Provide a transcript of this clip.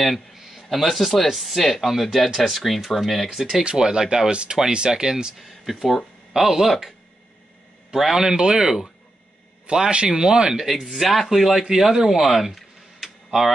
In, and let's just let it sit on the dead test screen for a minute, because it takes what, like that was 20 seconds before. Oh, look, brown and blue, flashing one, exactly like the other one. All